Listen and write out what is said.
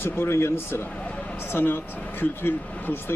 Sporun yanı sıra sanat, kültür, kursta.